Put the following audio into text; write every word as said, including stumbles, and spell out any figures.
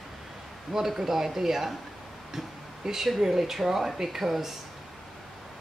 What a good idea. You should really try, because